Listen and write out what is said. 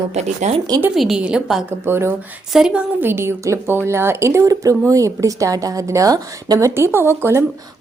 பற்றி தான் இந்த வீடியோவில் பார்க்க போகிறோம். சரி வாங்க வீடியோக்குள்ளே போகலாம். இந்த ஒரு ப்ரோமோ எப்படி ஸ்டார்ட் ஆகுதுன்னா, நம்ம தீபாவை